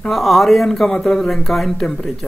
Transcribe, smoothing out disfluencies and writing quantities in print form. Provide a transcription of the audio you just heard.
RAN का मतलब Rankine temperature.